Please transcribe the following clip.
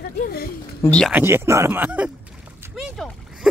Ya, ya es normal. Micho.